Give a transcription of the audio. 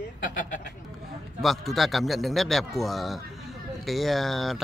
Vâng, chúng ta cảm nhận được nét đẹp của cái.